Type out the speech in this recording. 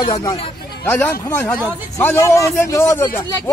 Dadam qilmadi. Mana o'g'lim yo'q.